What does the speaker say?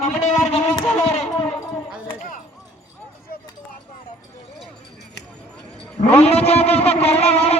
Committee వారు గమనించాలి. మరి రెండు చేతులతో కొల్ల.